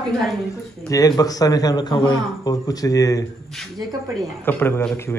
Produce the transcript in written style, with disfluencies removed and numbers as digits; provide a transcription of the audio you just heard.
ये एक बक्सा में रखा हुआ है और कुछ ये कपड़े हैं, कपड़े वगैरह रखे हुए।